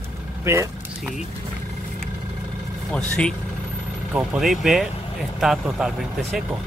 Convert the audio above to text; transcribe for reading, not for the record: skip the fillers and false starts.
Ver si... Pues sí, como podéis ver, está totalmente seco.